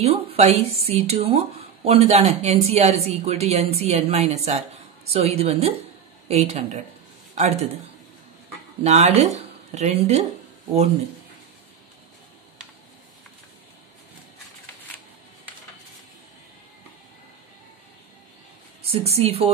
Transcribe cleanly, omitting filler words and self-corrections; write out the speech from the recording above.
5C2 ஒன்று தானே. NCR is equal to NCN minus R. So இது வந்து 800. அடுத்தது 4 2 1. 6C4.